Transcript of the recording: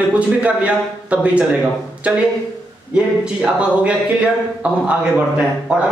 कुछ भी कर लिया तब भी चलेगा। चलिए ये चीज आपका हो गया क्लियर। अब हम आगे बढ़ते हैं। और।